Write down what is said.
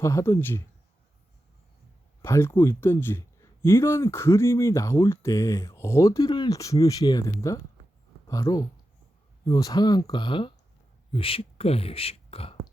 하든지 밟고 있든지 이런 그림이 나올 때 어디를 중요시해야 된다? 바로 요 상한가, 요 시가예요, 시가.